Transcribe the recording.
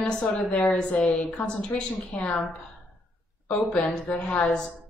Minnesota, there is a concentration camp opened that has